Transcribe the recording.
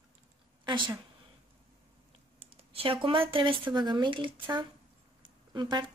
Așa. Și acum trebuie să băgăm iglița în partea.